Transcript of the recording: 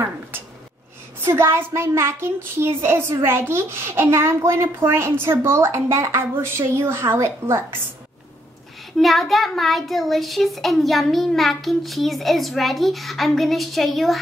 So guys, my mac and cheese is ready, and now I'm going to pour it into a bowl and then I will show you how it looks. Now that my delicious and yummy mac and cheese is ready, I'm going to show you